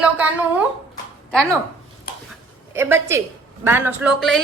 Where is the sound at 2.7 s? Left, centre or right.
Centre.